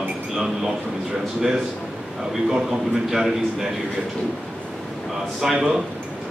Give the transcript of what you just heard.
Learned a lot from Israel. So we've got complementarities in that area too. Cyber.